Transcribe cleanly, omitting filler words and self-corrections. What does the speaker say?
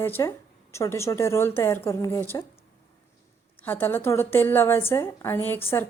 घ्यायचे छोटे छोटे रोल तयार करून घ्यायचे. हाताला थोडं तेल लावायचं आहे आणि एकसारखं.